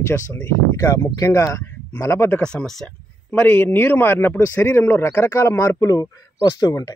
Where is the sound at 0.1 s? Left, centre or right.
Left.